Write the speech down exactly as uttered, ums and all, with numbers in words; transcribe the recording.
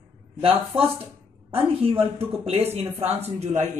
The first upheaval took place in France in July.